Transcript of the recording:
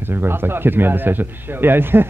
Because everybody's like, kids me on the station. Yeah.